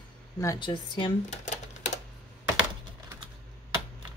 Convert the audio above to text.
Not just him.